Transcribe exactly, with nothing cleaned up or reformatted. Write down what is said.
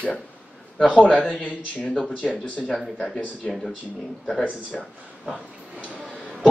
这样。那后来那些一群人都不见，就剩下那个改变世界人刘基明，大概是这样啊。不。